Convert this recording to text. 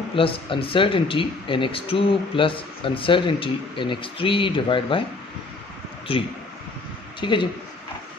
Plus uncertainty in x2 plus uncertainty in x3 divided by 3। ठीक है जी।